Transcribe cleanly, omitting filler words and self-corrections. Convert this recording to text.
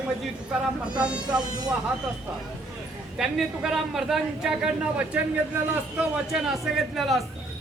म्हणजे तुकाराम महाराजांचा उजवा हात असतात. त्यांनी तुकाराम महाराजांच्याकडनं वचन घेतलेलं असतं. वचन असं घेतलेलं असतं.